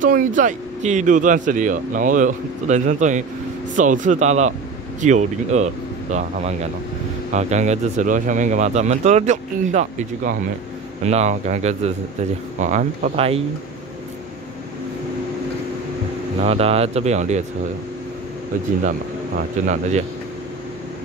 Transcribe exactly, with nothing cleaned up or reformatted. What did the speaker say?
终于在记录段四零二，然后人生终于首次搭到九零二，是吧？还蛮感动。好，感谢支持，如果下面干嘛，咱们多多到一起逛后面。那感谢支持，再见，晚安，拜拜。然后大家这边有列车会进站吧？啊，就那，再见。